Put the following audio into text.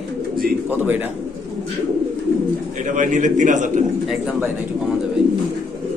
জি। কত ভাই এটা? এটা ভাই নিলে 3000 টাকা। একদম ভাই, না একটু কমান যাবে?